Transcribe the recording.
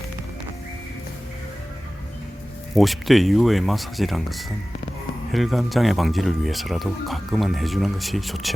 50대 이후의 마사지란 것은 혈관장애 방지를 위해서라도 가끔은 해주는 것이 좋지.